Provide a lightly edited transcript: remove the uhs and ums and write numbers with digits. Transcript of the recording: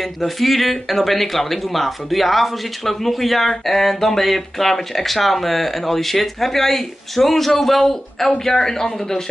De vierde en dan ben ik klaar, want ik doe MAVO. Doe je HAVO, zit je geloof ik nog een jaar. En dan ben je klaar met je examen en al die shit. Heb jij sowieso wel elk jaar een andere docent.